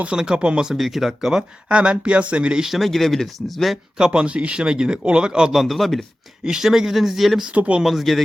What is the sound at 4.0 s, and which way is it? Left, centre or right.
Speech, right.